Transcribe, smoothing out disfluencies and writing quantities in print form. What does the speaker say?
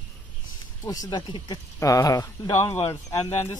Push the kick downwards and then.